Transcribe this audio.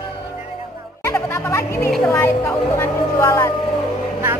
Dapat apa lagi nih selain keuntungan penjualan? Nah,